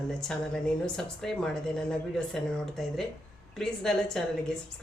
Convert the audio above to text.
ನನ್ನ ಚಾನಲನ್ನು ಇನ್ನೂ ಸಬ್ಸ್ಕ್ರೈಬ್ ಮಾಡದೆ ನನ್ನ ವೀಡಿಯೋಸನ್ನು ನೋಡ್ತಾ ಇದ್ದರೆ ಪ್ಲೀಸ್ ನನ್ನ ಚಾನಲ್ಗೆ ಸಬ್ಸ್ಕ್ರೈಬ್.